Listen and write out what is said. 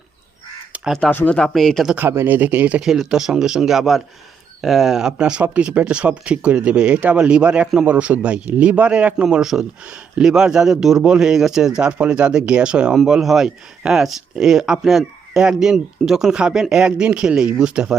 আর তার সঙ্গে তো আপনি এটা তো খাবেন, এই দেখেন এটা খেলে তো সঙ্গে সঙ্গে আবার আপনার সব কিছু পেটে সব ঠিক করে দেবে। এটা আবার লিভার এক নম্বর ওষুধ ভাই, লিভারের এক নম্বর ওষুধ। লিভার যাদের দুর্বল হয়ে গেছে, যার ফলে যাদের গ্যাস হয়, অম্বল হয়, হ্যাঁ, আপনি একদিন যখন খাবেন, একদিন খেলেই বুঝতে পারবেন।